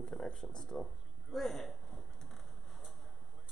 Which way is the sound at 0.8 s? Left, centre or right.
Centre.